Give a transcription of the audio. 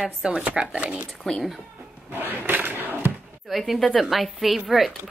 I have so much crap that I need to clean. So I think that my favorite